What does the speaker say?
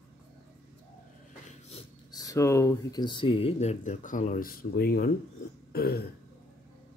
So you can see that the color is going on.